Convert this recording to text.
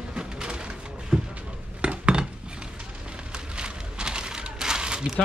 Bir tane.